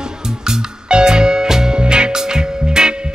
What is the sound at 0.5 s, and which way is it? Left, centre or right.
Music, centre.